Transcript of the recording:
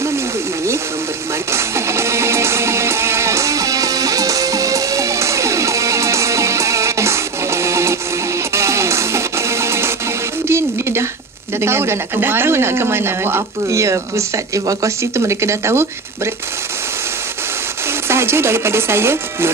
Minggu ini memberi Dia dah tahu dah nak ke mana, dah tahu nak ke mana, nak buat apa. Ya, pusat evakuasi tu mereka dah tahu. Sahaja daripada saya.